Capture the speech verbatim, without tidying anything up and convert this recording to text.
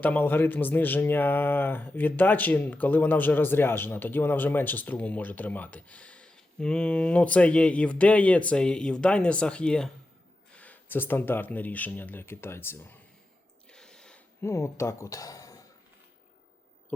Там алгоритм зниження віддачі, коли вона вже розряджена, тоді вона вже менше струму може тримати. М, Ну, це є і в Deye, це є і в Дайнесах є. Це стандартне рішення для китайців. Ну, от так от.